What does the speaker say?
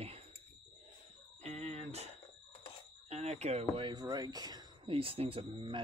And an Echowave rake. These things are